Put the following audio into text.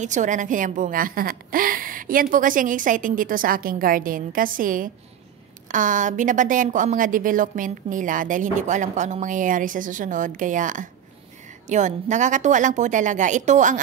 Itsura ng kanyang bunga. Yan po kasi ang exciting dito sa aking garden kasi binabantayan ko ang mga development nila dahil hindi ko alam kung anong mangyayari sa susunod. Kaya, yon, nakakatuwa lang po talaga. Ito ang